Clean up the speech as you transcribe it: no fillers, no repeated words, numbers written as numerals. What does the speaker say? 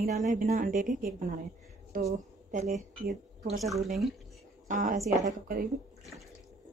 डालना है, बिना अंडे के केक बना रहे हैं। तो पहले ये थोड़ा सा दूध लेंगे, ऐसे आधा कप करीब।